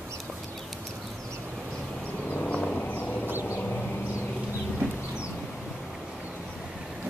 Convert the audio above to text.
(no speech)